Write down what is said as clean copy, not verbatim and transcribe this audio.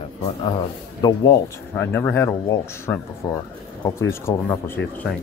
But the Walt. I never had a Walt shrimp before. Hopefully it's cold enough. We'll see if it's any